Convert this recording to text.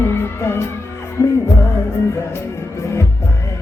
กัน ไม่ว่าอะไรเปลี่ยนไป